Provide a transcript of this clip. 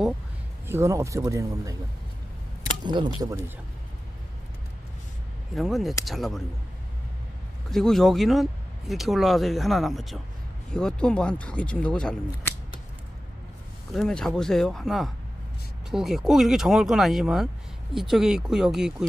이거는 없애버리는 겁니다. 이건 없애버리죠. 이런 건 이제 잘라버리고, 그리고 여기는 이렇게 올라와서 이렇게 하나 남았죠. 이것도 뭐 한 두 개쯤 두고 자릅니다. 그러면 잡으세요. 하나, 두 개. 꼭 이렇게 정할 건 아니지만 이쪽에 있고 여기 있고.